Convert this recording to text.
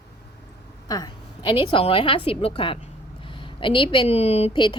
อ่ะ อันนี้250ลูกค่ะ อันนี้เป็นเพ